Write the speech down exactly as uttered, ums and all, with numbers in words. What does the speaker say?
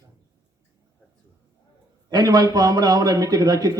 એની મારી પાસે હમણાં હમણાં મિટિંગ રાખી.